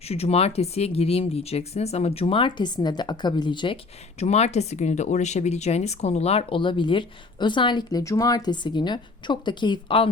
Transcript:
Şu cumartesiye gireyim diyeceksiniz ama cumartesine de akabilecek, cumartesi günü de uğraşabileceğiniz konular olabilir. Özellikle cumartesi günü çok da keyif almayacağınız.